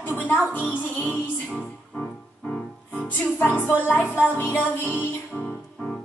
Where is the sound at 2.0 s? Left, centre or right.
Centre.